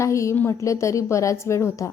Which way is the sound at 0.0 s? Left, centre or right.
Left.